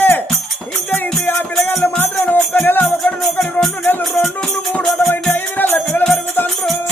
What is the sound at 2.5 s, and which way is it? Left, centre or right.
Music, left.